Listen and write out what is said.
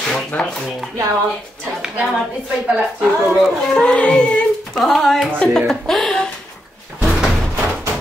Want that or? No, I'll take it. Come on, it's me, Bella. See you, Bye. Bye. See you.